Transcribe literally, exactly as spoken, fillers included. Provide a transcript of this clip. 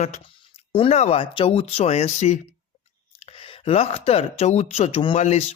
ઉનાવા ચૌદસો એંસી, લખતર ચૌદસો ચુમ્માલીસ.